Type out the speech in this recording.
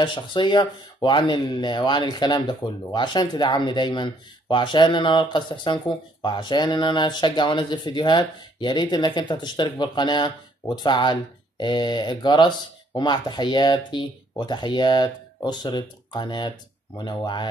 الشخصية وعن الكلام ده كله. وعشان تدعمني دايما، وعشان أنا ألقى استحسانكم، وعشان ان أنا اتشجع وانزل فيديوهات، يا ريت انك انت تشترك بالقناة وتفعل الجرس. ومع تحياتي وتحيات أسرة قناة منوعات.